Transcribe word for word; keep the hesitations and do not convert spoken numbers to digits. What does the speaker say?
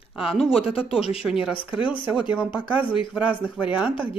А, ну вот, это тоже еще не раскрылся. Вот я вам показываю их в разных вариантах.